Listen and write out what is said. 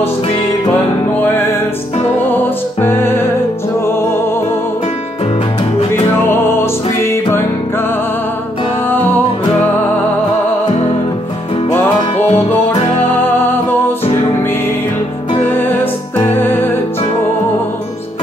Viva en nuestros pechos, Dios viva en cada hogar, bajo dorados y humildes techos.